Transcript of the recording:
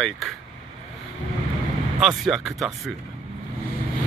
Asya kıtası.